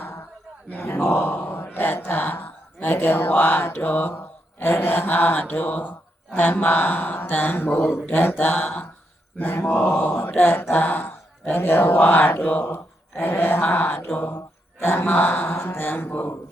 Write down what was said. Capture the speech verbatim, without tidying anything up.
နမောတတ္တဘဂဝတောအရဟတောသမ္မာသမ္ဗုဒ္ဓတ္တနမောတတ္တဘဂဝတောအရဟတောသမ္မာသမ္ဗုဒ္ဓ။